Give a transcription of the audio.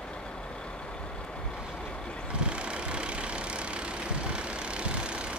(no speech)